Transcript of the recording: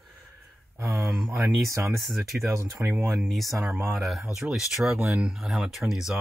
On a Nissan. This is a 2021 Nissan Armada. I was really struggling on how to turn these